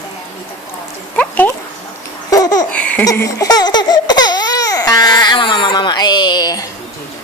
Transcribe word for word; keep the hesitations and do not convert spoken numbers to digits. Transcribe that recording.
เอ๊ะ ตาเอามามามามามาเอ